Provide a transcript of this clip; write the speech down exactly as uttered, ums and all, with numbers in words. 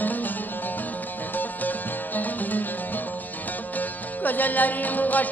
Güzellerin kaş.